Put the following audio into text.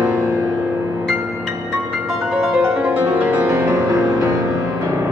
(no speech)